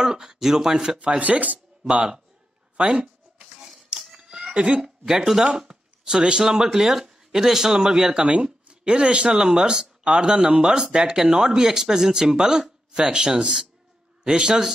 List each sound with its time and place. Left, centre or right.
0.0 s speech: centre
0.9 s speech: right
2.8 s a sound: right
5.0 s speech: centre